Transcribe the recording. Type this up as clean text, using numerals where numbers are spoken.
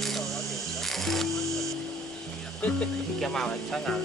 แกมาไว้ช่างงาน。